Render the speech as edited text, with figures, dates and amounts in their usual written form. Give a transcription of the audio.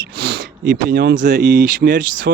I pieniądze, i śmierć swoją.